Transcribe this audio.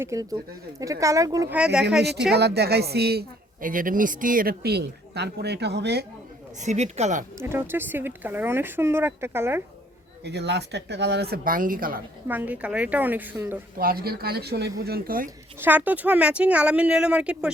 কিন্তু এটা কালারগুলো ভাইয়া এই যে মিষ্টি দেখাই দিচ্ছে। কালার দেখাইছি, এই যে এটা মিষ্টি, এটা পিঙ্ক, তারপরে এটা হবে সিভিট কালার। এটা হচ্ছে সিভিট কালার, অনেক সুন্দর একটা কালার। এই যে লাস্ট একটা কালার আছে বাঙ্গি কালার। বাঙ্গি কালার, এটা অনেক সুন্দর। তো আজকের কালেকশন এই পর্যন্তই। সার্থ ছোঁয়া ম্যাচিং, আলামিন রেলওয়ে মার্কেট।